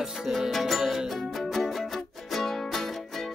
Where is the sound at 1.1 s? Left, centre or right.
Centre.